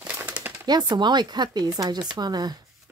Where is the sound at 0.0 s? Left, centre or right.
Centre.